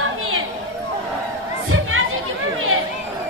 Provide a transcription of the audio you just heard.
Miye. Sümi aje kipu ye.